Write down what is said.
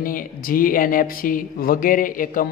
GNFC વગેરે એકમો.